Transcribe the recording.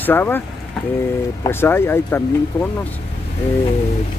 Pues hay también conos.